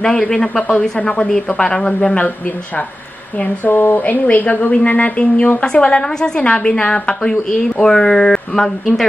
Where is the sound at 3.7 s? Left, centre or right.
Left.